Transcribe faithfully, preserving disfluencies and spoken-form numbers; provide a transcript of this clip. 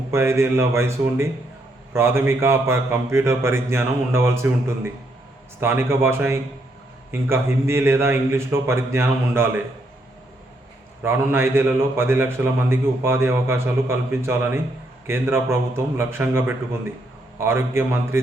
ముప్పై ఐదు ఏళ్ల వయసు ఉండి ప్రాథమిక కంప్యూటర్ పరిజ్ఞానం ఉండవలసి ఉంటుంది. స్థానిక భాష ఇంకా హిందీ లేదా ఇంగ్లీష్లో పరిజ్ఞానం ఉండాలి. రానున్న ఐదేళ్లలో పది లక్షల మందికి ఉపాధి అవకాశాలు కల్పించాలని కేంద్ర ప్రభుత్వం లక్ష్యంగా పెట్టుకుంది. ఆరోగ్య మంత్రి.